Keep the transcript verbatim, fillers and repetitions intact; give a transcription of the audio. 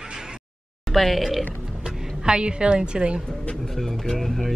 But how are you feeling today? I'm feeling good. How are you?